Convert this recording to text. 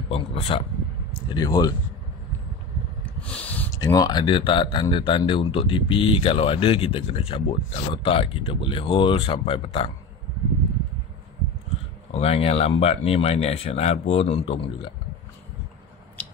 Pun close up. Jadi hold. Tengok ada tak tanda-tanda untuk TP. Kalau ada, kita kena cabut. Kalau tak, kita boleh hold sampai petang. Orang yang lambat ni main SNR pun untung juga.